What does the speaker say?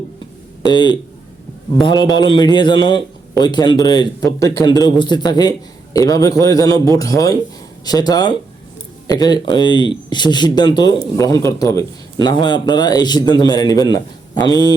এই ভালো ভালো মিডিয়া যেন ওই কেন্দ্রে, প্রত্যেক কেন্দ্রে উপস্থিত থাকে, এভাবে করে যেন ভোট হয়, সেটা একটা এই সে সিদ্ধান্ত গ্রহণ করতে হবে। না হয় আপনারা এই সিদ্ধান্ত মেনে নেবেন না। আমি।